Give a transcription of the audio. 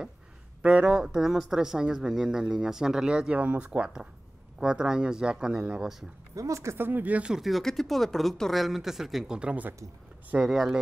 Pero tenemos 3 años vendiendo en línea, o sea, en realidad llevamos 4 años ya con el negocio. Vemos que estás muy bien surtido. ¿Qué tipo de producto realmente es el que encontramos aquí? Cereales.